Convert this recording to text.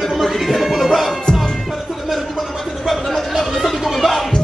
Mercury came up on the rival. Stop, pedal to the metal, you running right to the rebel. Another level, it's only going viral.